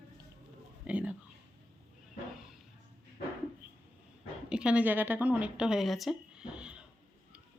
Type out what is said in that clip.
এই দেখো, এখানে জায়গাটা এখন অনেকটা হয়ে গেছে।